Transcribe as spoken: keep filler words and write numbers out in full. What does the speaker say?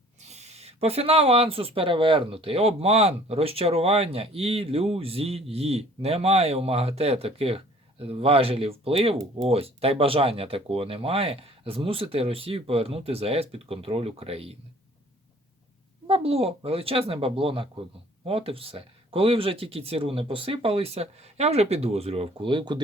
По фіналу Ансус перевернутий. Обман, розчарування, ілюзії. Немає у МАГАТЕ таких важелів впливу, ось, та й бажання такого немає, змусити Росію повернути ЗАЕС під контроль України. Бабло, величезне бабло на кону. От і все. Коли вже тільки ці руни посипалися, я вже підозрював, коли, куди.